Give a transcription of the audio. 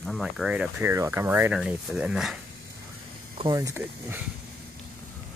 I'm like right up here. Look, I'm right underneath it, and the corn's good.